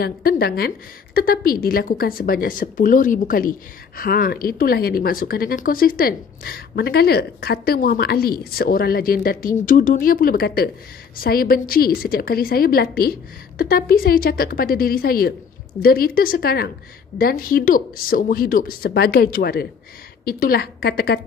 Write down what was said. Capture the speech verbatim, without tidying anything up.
Tendangan tetapi dilakukan sebanyak sepuluh ribu kali. Ha, itulah yang dimaksudkan dengan konsisten. Manakala kata Muhammad Ali, seorang legenda tinju dunia pula berkata, saya benci setiap kali saya berlatih, tetapi saya cakap kepada diri saya, derita sekarang dan hidup seumur hidup sebagai juara. Itulah kata-kata.